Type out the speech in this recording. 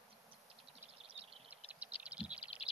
(no speech)